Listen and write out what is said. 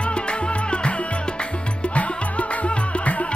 (no speech)